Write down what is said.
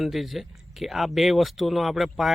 છે કે આ બે વસ્તુનો આપણે પાયા.